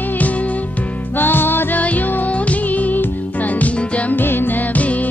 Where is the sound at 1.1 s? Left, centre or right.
Left.